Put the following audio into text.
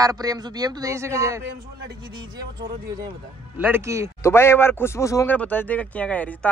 प्रेम से बीएम तो दे सके। प्रेम से लड़की दीजिए, वो छोरो दियो जाए बता। लड़की तो भाई एक बार खुशबू सूंघ कर बता देगा क्या का यार।